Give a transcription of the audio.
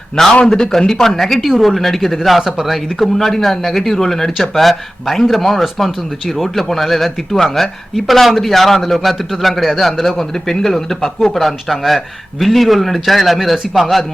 நான் வந்துட்டு கண்டிப்பா நெகட்டிவ் ரோல்ல நடிக்கிறதுக்கு தான் ஆசைப்படுறேன். இதுக்கு முன்னாடி நான் நெகட்டிவ் ரோல்ல நடிச்சப்ப பயங்கரமான ரெஸ்பான்ஸ் வந்துச்சு. ரோட்ல போனாலே எல்லாம் திட்டுவாங்க. இப்பெல்லாம் வந்துட்டு யாரும் அந்த அளவுக்குலாம் திட்டுறதுலாம் கிடையாது. அந்த அளவுக்கு வந்துட்டு பெண்கள் வந்துட்டு பக்குவப்பட ஆரம்பிச்சிட்டாங்க. வில்லி ரோல் நடிச்சா எல்லாமே ரசிப்பாங்க. அது.